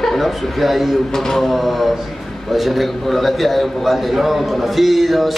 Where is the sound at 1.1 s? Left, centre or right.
Centre.